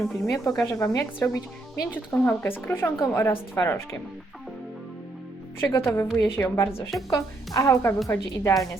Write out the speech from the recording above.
Filmie pokażę Wam, jak zrobić mięciutką chałkę z kruszonką oraz twarożkiem. Przygotowywuje się ją bardzo szybko, a chałka wychodzi idealnie.